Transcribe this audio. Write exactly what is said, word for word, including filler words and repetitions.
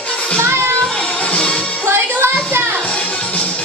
Smile. Claw your glass out.